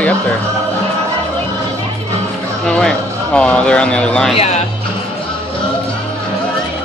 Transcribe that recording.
Up there. No way. Oh, they're on the other line. Yeah.